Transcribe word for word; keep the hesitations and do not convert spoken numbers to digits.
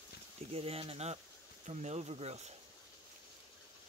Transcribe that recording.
to get in and up from the overgrowth.